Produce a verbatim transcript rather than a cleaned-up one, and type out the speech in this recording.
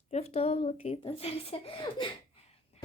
Жовто-блакитне серце.